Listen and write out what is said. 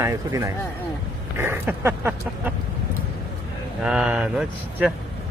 나요, 소리 나요. 응. 아, 너 진짜.